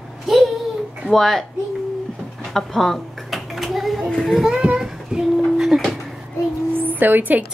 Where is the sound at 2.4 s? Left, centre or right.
Centre.